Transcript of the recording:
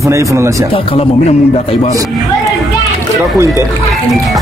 Fana ye fana la sisan. T'a kalama n bɛna mun d'a kan i b'a dɔn. Sira ko in tɛ.